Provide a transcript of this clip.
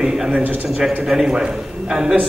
And then just inject it anyway. And this